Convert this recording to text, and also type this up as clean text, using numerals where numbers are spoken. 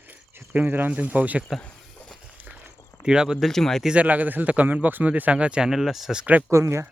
शेतकरी मित्रांनो, तुम्ही पाहू शकता. तिळाबद्दलची माहिती जर लागत असेल तर कमेंट बॉक्समध्ये सांगा. चॅनलला सबस्क्राईब करून घ्या.